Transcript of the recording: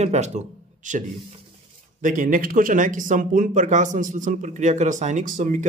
दोस्तों चलिए देखिए नेक्स्ट क्वेश्चन है कि संपूर्ण प्रकाश संश्लेषण प्रक्रिया का रासायनिक समीकरण।